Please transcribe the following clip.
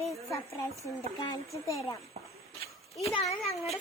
Surprise ഉണ്ട്, കാണിച്ചു തരാം. ഇതാണ് ഞങ്ങളുടെ.